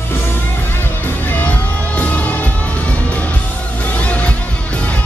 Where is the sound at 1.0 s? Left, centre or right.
Left.